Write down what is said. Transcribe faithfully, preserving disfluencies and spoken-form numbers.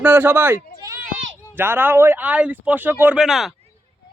আপনারা সবাই যারা ওই আইল স্পর্শ করবে না।